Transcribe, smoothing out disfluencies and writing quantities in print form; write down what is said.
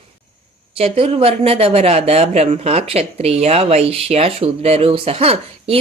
ಚತುರ್ವರ್ಣದವರಾದ ಬ್ರಹ್ಮ, ಕ್ಷತ್ರಿಯ, ವೈಶ್ಯ, ಶೂದ್ರರು ಸಹ ಈ